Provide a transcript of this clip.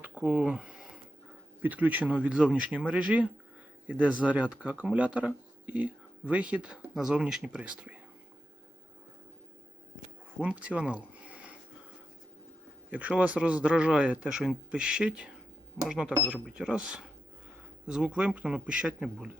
Підключено від зовнішньої мережі, йде зарядка акумулятора і вихід на зовнішні пристрої. Функціонал. Якщо вас роздражає те, що він пищить, можна так зробити. Раз, звук вимкнено, пищать не буде.